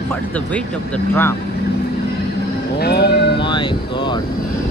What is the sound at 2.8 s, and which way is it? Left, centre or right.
Speech, left.